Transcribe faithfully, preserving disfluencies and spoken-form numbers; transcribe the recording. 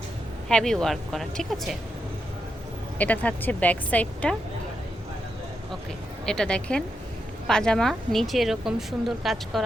Heavy work করা, ঠিক আছে? এটা থাকছে ব্যাক সাইডটা। ওকে, এটা দেখেন পাজামা, নিচে এরকম সুন্দর কাজ করা।